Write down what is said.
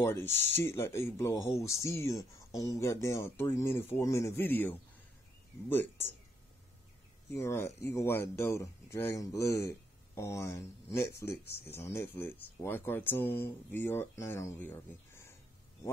As shit, like they blow a whole season on goddamn 3 minute, 4 minute video. But you can watch Dota Dragon Blood on Netflix. It's on Netflix. Watch cartoon, VR, not on VRV.